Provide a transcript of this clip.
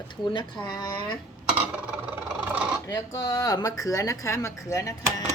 ทูนะคะ แล้วก็มะเขือนะคะมะเขือนะคะ